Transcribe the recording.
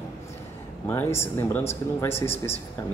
Mas lembrando que não vai ser especificamente.